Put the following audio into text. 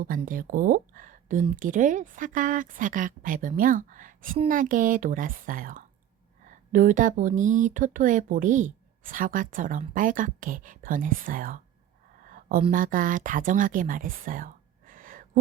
만들고 눈길을 사각사각 밟으며 신나게 놀았어요. 놀다 보니 토토의 볼이 사과처럼 빨갛게 변했어요. 엄마가 다정하게 말했어요.